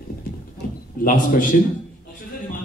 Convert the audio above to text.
Last question.